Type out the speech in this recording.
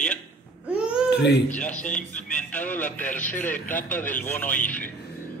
Sí. Ya se ha implementado la tercera etapa del bono IFE.